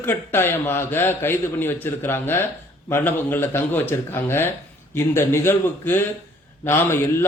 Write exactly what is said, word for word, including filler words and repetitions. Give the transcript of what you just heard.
வலுக்கட்டாயமாக கைது பண்ணி வச்சிருக்கிறாங்க, மண்டபங்களில் தங்க வச்சிருக்காங்க. இந்த நிகழ்வுக்கு நாம எல்லா.